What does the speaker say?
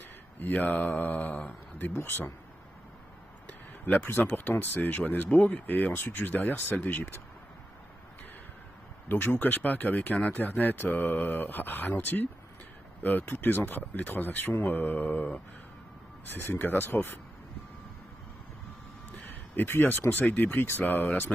Il y a des bourses. La plus importante, c'est Johannesburg, et ensuite, juste derrière, c'est celle d'Égypte. Donc je ne vous cache pas qu'avec un Internet ralenti, toutes les transactions, c'est une catastrophe. Et puis il y a ce conseil des BRICS, là, la semaine